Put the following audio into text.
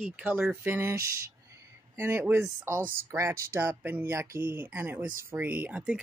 Color finish, and it was all scratched up and yucky, and it was free. I think